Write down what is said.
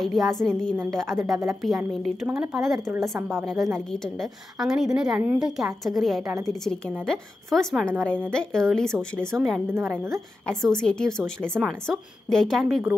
ഐഡിയാസിന് എന്ത് ചെയ്യുന്നുണ്ട്, അത് ഡെവലപ്പ് ചെയ്യാൻ വേണ്ടിയിട്ടും അങ്ങനെ പലതരത്തിലുള്ള സംഭാവനകൾ നൽകിയിട്ടുണ്ട്. അങ്ങനെ ഇതിനെ രണ്ട് കാറ്റഗറി ആയിട്ടാണ് തിരിച്ചിരിക്കുന്നത്. ഫസ്റ്റ് വൺ എന്ന് പറയുന്നത് ഏർലി സോഷ്യലിസവും രണ്ടെന്ന് പറയുന്നത് associative സോഷ്യലിസമാണ്. So they can be group.